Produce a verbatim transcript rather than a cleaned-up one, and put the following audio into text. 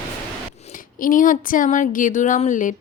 ইনি হচ্ছে আমার গেদুরাম লেট।